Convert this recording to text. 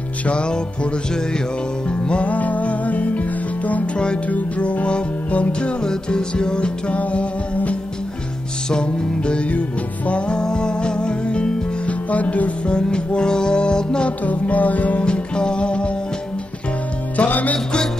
Child protege of mine, don't try to grow up until it is your time. Someday you will find a different world, not of my own kind. Time is quick.